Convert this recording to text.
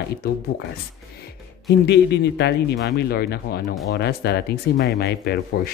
Ito bukas. Hindi idinitalye ni Mami Lorna kung anong oras darating si Maymay, pero for